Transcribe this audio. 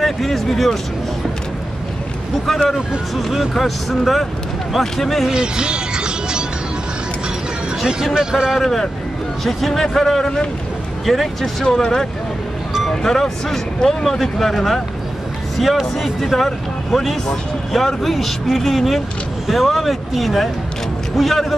Hepiniz biliyorsunuz. Bu kadar hukuksuzluğun karşısında mahkeme heyeti çekilme kararı verdi. Çekilme kararının gerekçesi olarak tarafsız olmadıklarına, siyasi iktidar, polis, yargı işbirliğinin devam ettiğine, bu yargı